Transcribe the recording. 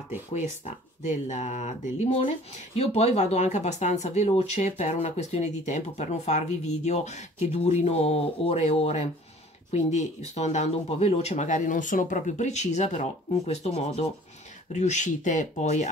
Questa del limone. Io poi vado anche abbastanza veloce per una questione di tempo, per non farvi video che durino ore e ore, quindi sto andando un po' veloce, magari non sono proprio precisa, però in questo modo riuscite poi.